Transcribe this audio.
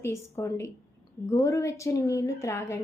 తీసుకోండి. గోరువెచ్చని నీళ్లు త్రాగండి.